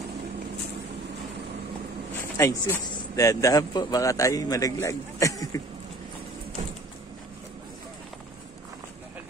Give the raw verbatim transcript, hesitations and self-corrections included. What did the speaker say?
Ay sus, dahan-dahan po, baka tayo malaglag.